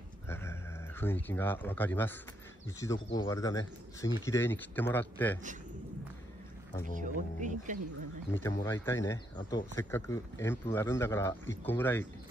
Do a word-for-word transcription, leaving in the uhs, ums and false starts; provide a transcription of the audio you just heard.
えー、雰囲気がわかります。一度ここあれだね、杉きれいに切ってもらって、あのー、見てもらいたいね。あとせっかく円風あるんだからいっこぐらい。